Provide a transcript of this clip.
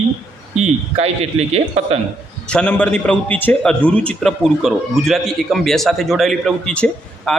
E, kite એટલે કે પતંગ. 6 નંબરની પ્રવૃત્તિ છે અધૂરું ચિત્ર પૂરું કરો. ગુજરાતી એકમ 2 સાથે જોડાયેલી પ્રવૃત્તિ છે. આ.